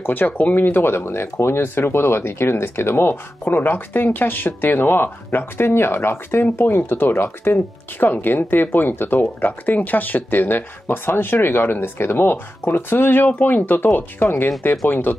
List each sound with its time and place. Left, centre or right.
0.0 s speech: left